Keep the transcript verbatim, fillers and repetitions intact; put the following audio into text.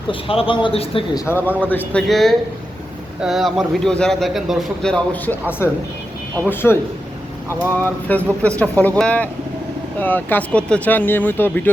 তো সারা বাংলাদেশ থেকে সারা বাংলাদেশ থেকে আহ, আমার ভিডিও যারা দেখেন, দর্শক যারা অবশ্যই আছেন, অবশ্যই আমার ফেসবুক পেজটা ফলো করে আহ, কাজ করতে চান, নিয়মিত ভিডিও।